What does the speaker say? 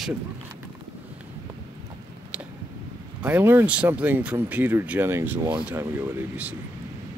I learned something from Peter Jennings a long time ago at ABC.